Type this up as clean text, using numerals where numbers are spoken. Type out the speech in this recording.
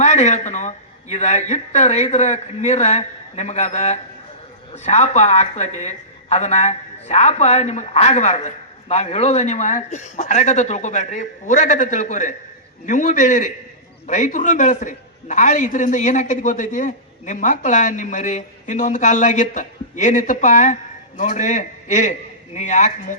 ಮಾಡಿ ಹೇಳ್ತಾನೋ, ಇದ ಇಟ್ಟ ರೈತರ ಕಣ್ಣೀರ ನಿಮಗದ ಶಾಪ ಆಗ್ತೈತಿ. ಅದನ್ನ ಶಾಪ ನಿಮಗ್ ಆಗಬಾರ್ದು. ನಾವ್ ಹೇಳೋದ ನೀವು ಮಾರಕತೆ ತಿಳ್ಕೊಬೇಡ್ರಿ, ಪೂರಕತೆ ತಿಳ್ಕೊರಿ. ನೀವು ಬೆಳೀರಿ, ರೈತರನ್ನು ಬೆಳೆಸ್ರಿ. ನಾಳೆ ಇದರಿಂದ ಏನಾಕೈತಿ ಗೊತ್ತೈತಿ? ನಿಮ್ಮ ಮಕ್ಕಳ ನಿಮ್ಮ ಮರಿ ಇನ್ನೊಂದು ಕಾಲಾಗಿತ್ತ ಏನಿತ್ತಪ್ಪ ನೋಡ್ರಿ, ಏ ನೀ ಯಾಕೆ?